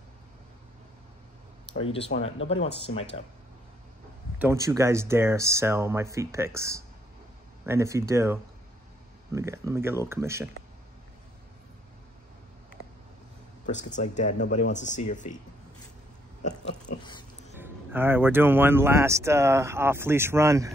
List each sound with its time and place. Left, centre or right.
2.0 s speech: left
2.5 s speech: centre
4.4 s speech: centre
13.7 s speech: left
16.4 s speech: centre
17.6 s speech: centre